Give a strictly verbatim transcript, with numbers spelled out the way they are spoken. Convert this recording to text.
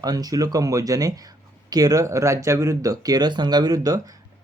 Anshul कंबोजने Kerala राज्याविरुद्ध, Kerala संघाविरुद्ध.